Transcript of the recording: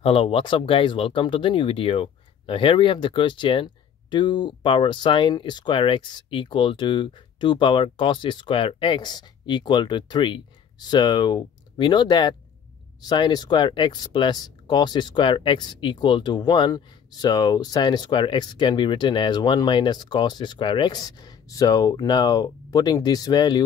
Hello, what's up guys, welcome to the new video. Now here we have the question 2 power sine square x equal to 2 power cos square x equal to 3. So we know that sine square x plus cos square x equal to 1. So sine square x can be written as 1 minus cos square x. So now putting this value